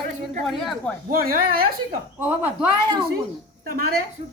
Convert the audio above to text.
ભણ્યા કોઈ. ભણ્યો આયો શી કે? ઓહો, બધો આયો હું. તમારે?